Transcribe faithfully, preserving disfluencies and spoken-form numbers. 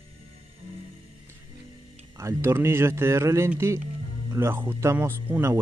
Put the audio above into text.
Al tornillo este de relenti lo ajustamos una vuelta.